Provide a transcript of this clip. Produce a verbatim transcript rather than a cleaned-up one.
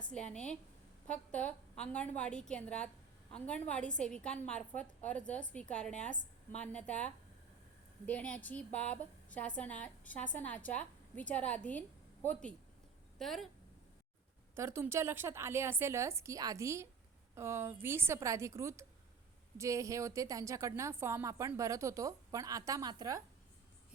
असल्याने फक्त अंगणवाडी केंद्रात अंगणवाडी सेविकांमार्फत अर्ज स्वीकारण्यास मान्यता देण्याची बाब शासना शासनाच्या विचाराधीन होती. तर तर तुमच्या लक्षात आले असेलच की आधी वीस प्राधिकृत जे हे होते त्यांच्याकडनं फॉर्म आपण भरत होतो, पण आता मात्र.